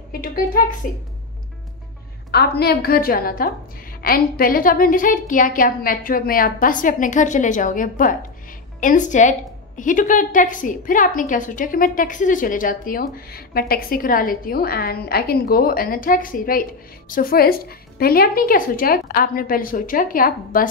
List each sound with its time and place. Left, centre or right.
0.1 s a woman's voice: left
2.3 s a woman's voice: left